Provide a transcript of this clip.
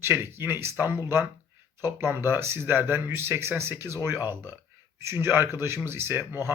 Çelik yine İstanbul'dan toplamda sizlerden 188 oy aldı. Üçüncü arkadaşımız ise Muhammed.